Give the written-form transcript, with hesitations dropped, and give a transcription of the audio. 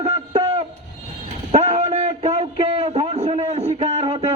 থাকতো, তাহলে কাউকে ধর্ষণের শিকার হতে।